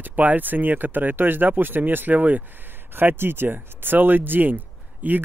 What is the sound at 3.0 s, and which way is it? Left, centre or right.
Speech, right.